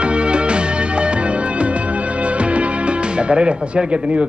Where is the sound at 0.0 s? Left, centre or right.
Right.